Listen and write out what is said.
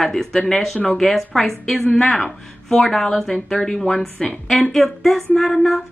This. The national gas price is now $4.31. And if that's not enough,